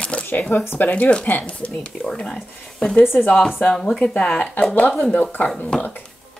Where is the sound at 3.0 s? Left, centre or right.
Left.